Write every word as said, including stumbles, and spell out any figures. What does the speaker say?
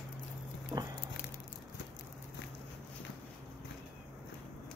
(no speech)